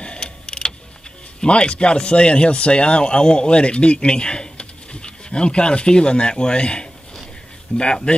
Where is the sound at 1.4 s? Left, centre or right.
Left.